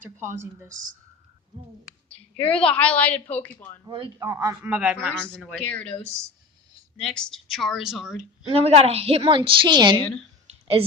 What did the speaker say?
After pausing this. Here are the highlighted Pokemon. Oh, my bad, my arm's in the way. Gyarados. Next, Charizard. And then we got a Hitmonchan.